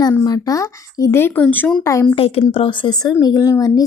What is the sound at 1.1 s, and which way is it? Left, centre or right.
Speech, left.